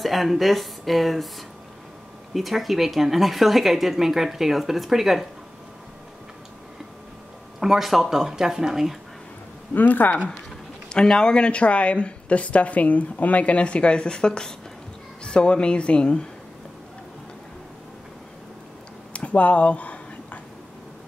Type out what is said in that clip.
And this is the turkey bacon. And I feel like I did make red potatoes, but it's pretty good. More salt though, definitely. Okay. And now we're gonna try the stuffing. Oh my goodness, you guys, this looks so amazing. Wow.